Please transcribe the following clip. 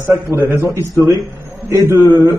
Pour des raisons historiques et de